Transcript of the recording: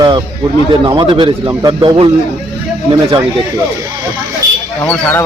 কর্মীদের নামাতে পেরেছিলাম, তার ডবল নেমেছে আমি দেখতে পাচ্ছি। কেমন সারা।